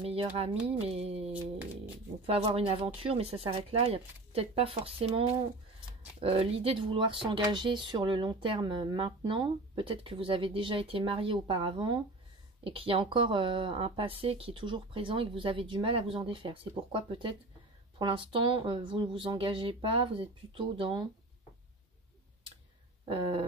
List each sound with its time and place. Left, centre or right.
0.0 s speech: right
2.2 s speech: right